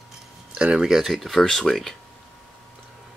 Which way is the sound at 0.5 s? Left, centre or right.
Centre.